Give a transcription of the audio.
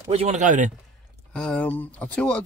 Where do you want to go then? I'll tell you what.